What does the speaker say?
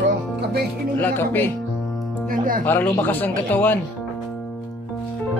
Kape. Wala, kape. Para lumakas ang katawan.